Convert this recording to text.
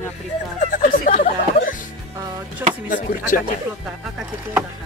Napríklad, tu si to dáš, čo si myslíte, aká teplota? Aká teplota?